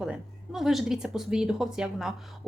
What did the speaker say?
Хвилин. Ну, ви вже дивіться по своїй духовці, як вона.